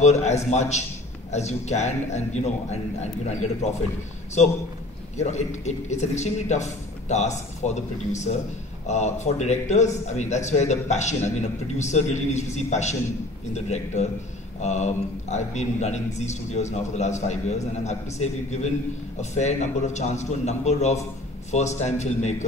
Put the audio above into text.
As much as you can, and you know, and get a profit. So, you know, it's an extremely tough task for the producer. For directors, I mean, that's where the passion, I mean, a producer really needs to see passion in the director. I've been running Zee Studios now for the last 5 years, and I'm happy to say we've given a fair number of chance to a number of first-time filmmakers.